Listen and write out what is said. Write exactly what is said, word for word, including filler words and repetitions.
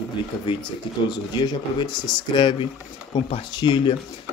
Publica vídeos aqui todos os dias. Já aproveita, se inscreve, compartilha.